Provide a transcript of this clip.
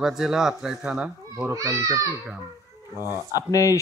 জেলা আত্রাই থানা, বড় কালিকাপুর গ্রাম। আপনি এই